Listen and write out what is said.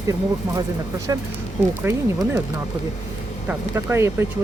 Фірмових магазинах Рошен по Україні вони однакові. Так, отака є печиво.